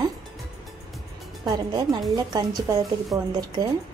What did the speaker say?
பாருங்கள், நல்ல கஞ்சி பதத்துக்கு இப்போ வந்திருக்கு.